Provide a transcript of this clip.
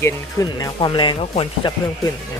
เย็นขึ้นนะความแรงก็ควรที่จะเพิ่มขึ้นนะ